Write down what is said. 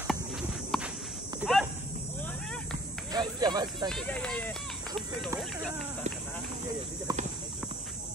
いや、マジ。いやいやいや。